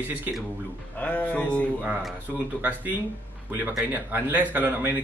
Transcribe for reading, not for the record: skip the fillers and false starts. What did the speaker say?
Sikit dia berbulu. So untuk casting boleh pakai ni, unless kalau nak main.